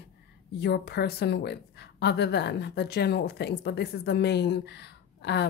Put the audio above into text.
your person with, other than the general things. But this is the main